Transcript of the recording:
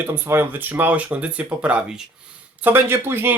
Tą swoją wytrzymałość, kondycję poprawić. Co będzie później?